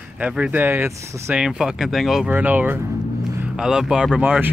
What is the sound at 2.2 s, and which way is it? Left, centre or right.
Speech, right.